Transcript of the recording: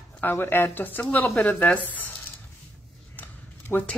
I would add just a little bit of this. Would